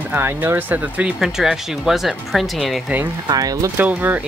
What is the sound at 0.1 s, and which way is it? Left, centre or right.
Speech, right.